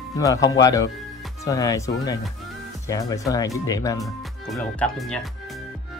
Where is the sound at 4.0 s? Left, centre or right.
Centre.